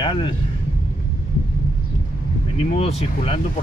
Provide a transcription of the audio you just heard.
Venimos circulando por